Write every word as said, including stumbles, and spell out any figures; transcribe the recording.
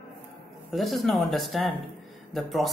Let us now understand the process.